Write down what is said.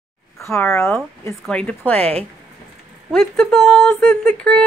Carl is going to play with the balls in the crib.